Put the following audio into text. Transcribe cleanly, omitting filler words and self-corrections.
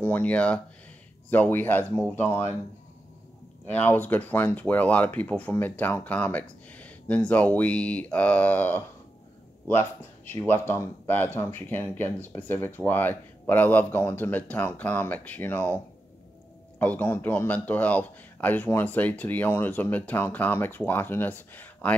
California. Zoe has moved on. And I was good friends with a lot of people from Midtown Comics. Then Zoe left. She left on bad terms. She can't get into specifics why. But I love going to Midtown Comics, you know. I was going through a mental health. I just want to say to the owners of Midtown Comics watching this, I